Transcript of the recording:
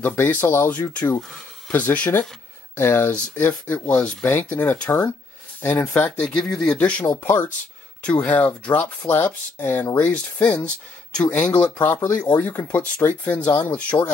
The base allows you to position it as if it was banked and in a turn. And in fact, they give you the additional parts to have drop flaps and raised fins to angle it properly, or you can put straight fins on with short